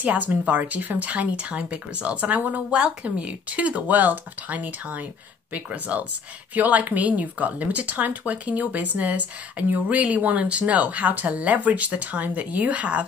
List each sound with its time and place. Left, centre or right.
0.0 s speech: right